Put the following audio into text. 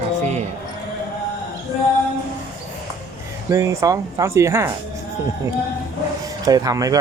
าเฟ่ 1 2 3 4 5 เคยทำไหมเพื่อน?